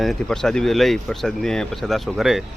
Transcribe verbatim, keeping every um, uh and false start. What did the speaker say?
અહીંથી પ્રસાદી બી લઈ પ્રસાદને પછી દાસો ઘરે.